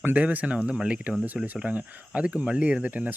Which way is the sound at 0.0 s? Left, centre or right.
Right.